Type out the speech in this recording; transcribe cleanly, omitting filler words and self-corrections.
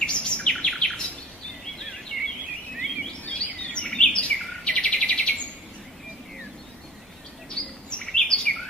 (no speech)